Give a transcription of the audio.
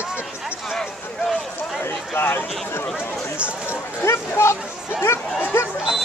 Hip hop, hip hip.